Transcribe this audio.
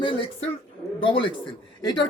L, XL, double XL. এইটার।